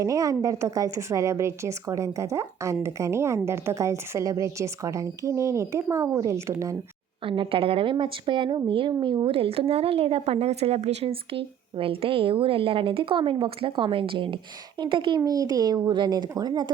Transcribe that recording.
అందరితో కలిసి సెలబ్రేట్ చేసుకోవడం కదా, అందుకని అందరితో కలిసి సెలబ్రేట్ చేసుకోవడానికి నేనైతే మా ఊరు వెళ్తున్నాను. అన్నట్టు అడగడమే మర్చిపోయాను, మీరు మీ ఊరు వెళ్తున్నారా లేదా పండగ సెలబ్రేషన్స్కి? వెళ్తే ఏ ఊరు వెళ్ళారనేది కామెంట్ బాక్స్లో కామెంట్ చేయండి. ఇంతకీ మీది ఏ ఊరు అనేది కూడా నాతో.